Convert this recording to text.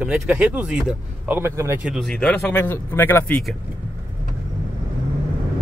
Caminhonete fica reduzida. Olha como é que a caminhonete é reduzida. Olha só como é que ela fica.